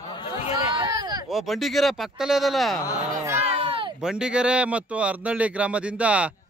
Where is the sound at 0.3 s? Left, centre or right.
Centre.